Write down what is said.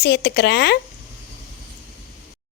சேர்த்துக்கிறேன்.